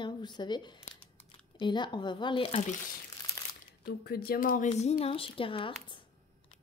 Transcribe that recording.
Hein, vous le savez. Et là, on va voir les AB. Donc, diamant en résine, hein, chez Carahart.